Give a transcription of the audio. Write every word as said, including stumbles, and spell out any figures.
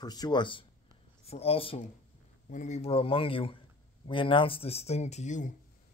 Pursue us. For also, when we were among you, we announced this thing to you.